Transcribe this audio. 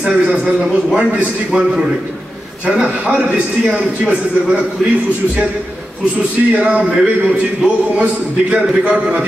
One district one product. Chana har district yang chi wasi zarbana khuri khususiyat khususi yara mewe yochi do khomas declare record.